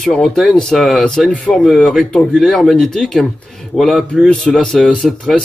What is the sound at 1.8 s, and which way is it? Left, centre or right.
Speech, centre.